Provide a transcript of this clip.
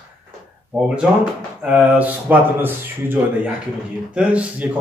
Boburjon, suhbatimiz shu joyda yakuniga yetdi. Sizga.